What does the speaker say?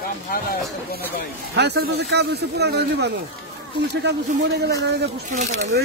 Fire সার্ভিসের কাজ হচ্ছে পুরো নিবানো, পুলিশের কাজ হচ্ছে মরে গেলে পুষ্করণ করা।